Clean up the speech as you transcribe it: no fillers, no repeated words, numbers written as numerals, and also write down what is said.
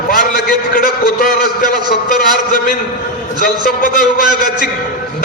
फार लगे तिकडे कोतळा रस्त्याला 70 आर जमीन जलसंपदा विभागाची.